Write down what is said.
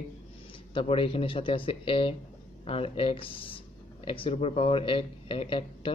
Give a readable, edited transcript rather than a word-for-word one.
তারপরে এখানে সাথে আছে এ আর এক্স, এক্সের উপর পাওয়ার একটা।